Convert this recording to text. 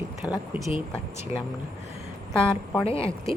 থালা খুঁজেই পাচ্ছিলাম না। তারপরে একদিন।